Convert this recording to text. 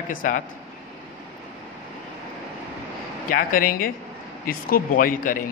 के साथ क्या करेंगे, इसको बॉईल करेंगे।